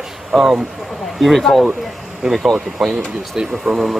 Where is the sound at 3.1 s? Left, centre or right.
Centre.